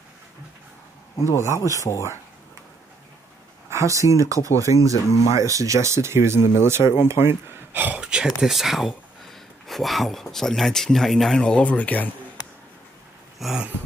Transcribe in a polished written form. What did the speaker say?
Wonder what that was for. I have seen a couple of things that might have suggested he was in the military at one point. Oh, check this out. Wow, it's like 1999 all over again. Man.